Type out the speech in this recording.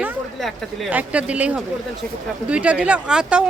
করে দিলে একটা দিলেই হবে। একটা দিলেই হবে। করে দেন সেক্ষেত্রে আপনি দুইটা দিলে তাও।